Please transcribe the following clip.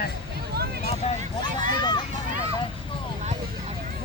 Now, Ben, watch that middle, watch that middle, Ben.